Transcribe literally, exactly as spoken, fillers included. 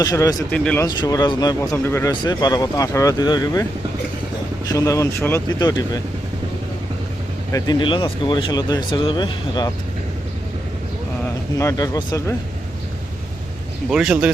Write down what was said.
রয়েছে তিনটি লঞ্চ, শুভরাজ নয় প্রথম টিপে রয়েছে, পারাবত আঠারো দ্বিতীয় টিপে, সুন্দরবন ষোলো তৃতীয় টিপে। এই তিনটি লঞ্চ আজকে বরিশাল উদ্দেশ্যে ছেড়ে যাবে রাত নয়টার পর ছাড়বে বরিশাল থেকে।